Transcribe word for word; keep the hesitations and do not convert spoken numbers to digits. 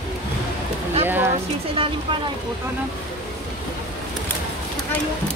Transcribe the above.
Ayan. Tapos, yung sa ilalim pa na puto, no? Saka yung